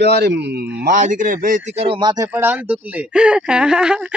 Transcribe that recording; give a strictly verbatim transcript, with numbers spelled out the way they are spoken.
मां દીકરે બેઇજ્જતી કરો, માથે પડા ને દુકલે.